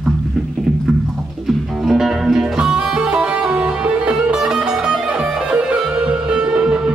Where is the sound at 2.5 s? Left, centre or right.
Right.